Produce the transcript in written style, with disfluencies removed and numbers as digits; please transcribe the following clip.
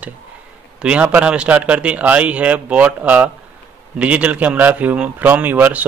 तो यहाँ पर हम स्टार्ट करते हैं। I have bought a digital camera from your.